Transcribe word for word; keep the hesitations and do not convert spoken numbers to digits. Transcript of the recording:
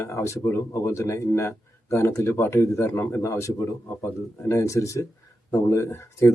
ആവശ്യപ്പെടും. അതുപോലെ തന്നെ ഇന്ന ഗാനത്തിൽ പാട്ട് എഴുതി തരണം എന്ന് ആവശ്യപ്പെടും. അപ്പോൾ അത് അതിനനുസരിച്ച് നമ്മൾ ചെയ്ത്.